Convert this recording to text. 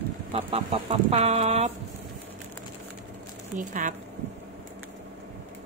ป๊อปป๊อปป๊อปป๊อปป๊อป นี่ครับ